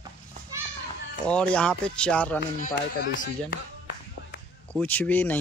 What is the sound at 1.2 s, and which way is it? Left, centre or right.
Speech, centre.